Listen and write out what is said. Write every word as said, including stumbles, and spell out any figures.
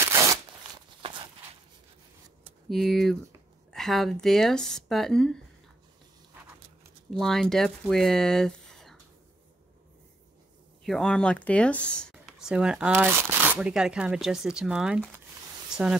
You have this button lined up with your arm like this. So when I already got it kind of adjusted to mine. So I'm gonna